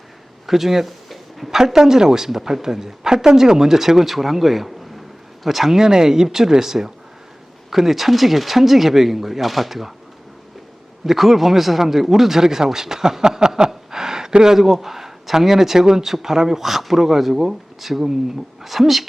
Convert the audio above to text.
그 중에 8단지라고 있습니다. 8단지. 8단지가 먼저 재건축을 한 거예요. 작년에 입주를 했어요. 근데 천지개벽인 거예요, 이 아파트가. 근데 그걸 보면서 사람들이 우리도 저렇게 살고 싶다. 그래가지고 작년에 재건축 바람이 확 불어가지고 지금 30.